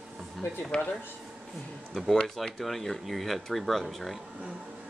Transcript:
With your brothers? The boys like doing it? You had three brothers, right? Mm.